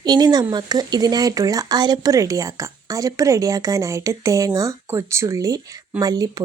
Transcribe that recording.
ഇനി നമുക്ക് ഇതിനായിട്ടുള്ള അരപ്പ് റെഡിയാക്കാം. അരപ്പ് റെഡിയാക്കാനായിട്ട് തേങ്ങ, കൊച്ചുള്ളി, മല്ലിപ്പൊടി.